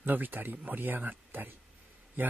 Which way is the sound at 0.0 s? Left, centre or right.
Right.